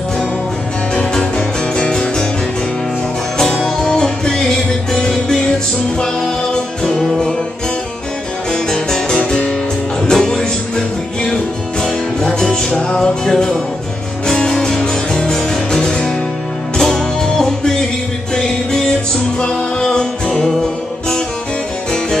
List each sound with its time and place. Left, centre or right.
1.8 s music: centre
3.6 s music: centre
8.5 s music: centre
9.2 s music: left
10.0 s music: centre
11.8 s music: centre